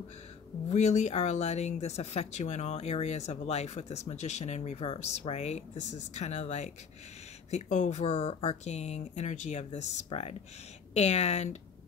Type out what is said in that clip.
Really are letting this affect you in all areas of life with this Magician in reverse, right? This is kind of like the overarching energy of this spread. And